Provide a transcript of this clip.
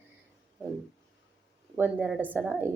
ಒಂದೆರಡು ಸಲ.